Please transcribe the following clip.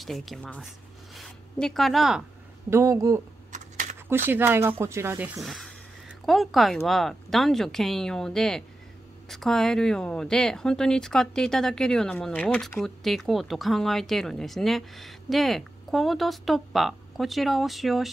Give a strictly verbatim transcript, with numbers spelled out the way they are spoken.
していきます。でから道具、福祉材がこちらですね。今回は男女兼用で使えるようで、本当に使っていただけるようなものを作っていこうと考えているんですね。で、コードストッパー、こちらを使用し